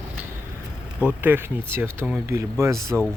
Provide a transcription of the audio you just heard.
По техніці автомобіль без зауважень.